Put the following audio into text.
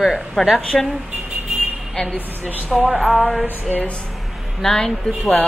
Production, and this is the store hours is 9 to 12.